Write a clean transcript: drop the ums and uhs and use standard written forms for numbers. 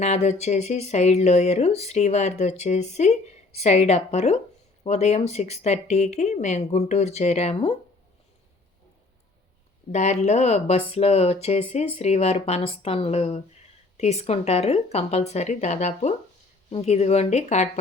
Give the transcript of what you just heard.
నాది వచ్చేసి side lower, శ్రీవారిది వచ్చేసి సైడ్ అప్పరు. ఉదయం 6:30కి మేము గుంటూరు చేరాము. దారిలో బస్సులో వచ్చేసి శ్రీవారి పనస్తన్లు తీసుకుంటారు కంపల్సరీ దాదాపు. ఇంక ఇదిగోండి.